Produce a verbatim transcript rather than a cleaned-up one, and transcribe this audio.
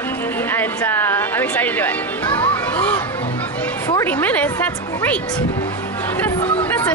And uh, I'm excited to do it. forty minutes? That's great. That's, that's a